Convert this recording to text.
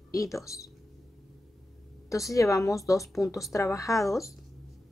Y 2. Entonces llevamos 2 puntos trabajados.